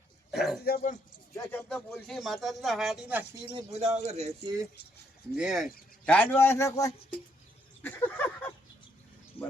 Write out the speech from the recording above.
પણ બે શબ્દ બોલશે માતાજીના હાટીના શીરની બોલ્યા વગર રહેશે ને. ટાઢ વાય છે કોઈ.